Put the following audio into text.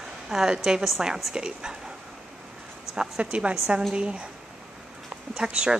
Davis Landscape. It's about 50 by 70. The texture of